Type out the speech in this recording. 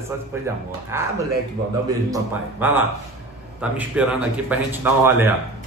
Só depois de amor. Ah, moleque bom, dá um beijo, papai. Vai lá. Tá me esperando aqui pra gente dar um rolê.